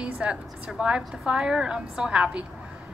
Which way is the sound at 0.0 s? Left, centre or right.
Centre.